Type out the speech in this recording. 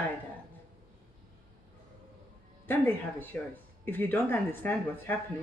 That. Then they have a choice. If you don't understand what's happening,